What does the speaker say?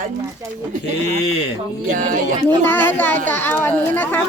โอเค นี่นะยายจะเอาอันนี้นะคะ